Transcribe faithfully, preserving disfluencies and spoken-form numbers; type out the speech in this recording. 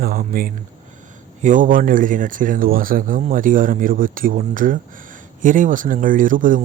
ஆமேன். யோவான் எழுதிய நற்செய்தி வாசகம், அதிகாரம் இருபத்தி ஒன்று, இறைவசனங்கள் இருபது.